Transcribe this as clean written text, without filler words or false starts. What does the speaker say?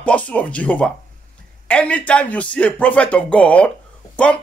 Apostle of Jehovah. Anytime you see a prophet of God come.